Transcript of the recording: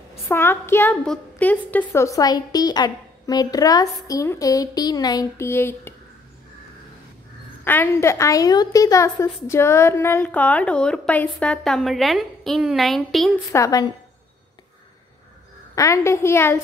Sakya Buddhist Society at Madras in 1898. And Ayodhidas's journal called Oru Paisa Tamilan in 1907. And he also